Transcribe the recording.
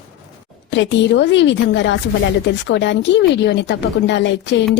ప్రతిరోజు ఈ విధంగా రాశి ఫలాలు తెలుసుకోవడానికి వీడియోని తప్పకుండా లైక్ చేయండి.